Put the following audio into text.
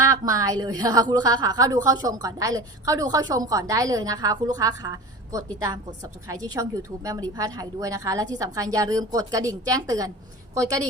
ากมายเลยนะคะคุณลูกค้าค่ะเข้าดูเข้าชมก่อนได้เลย เข้าดูเข้าชมก่อนได้เลยนะคะ คุณลูกค้าค่ะกดติดตามกด subscribe ที่ช่อง YouTube แม่มะลิผ้าไทยด้วยนะคะ และที่สำคัญอย่าลืมกดกระดิ่งแจ้งเตือน กดกระดิ่ง